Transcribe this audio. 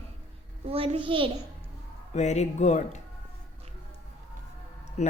One head. Very good.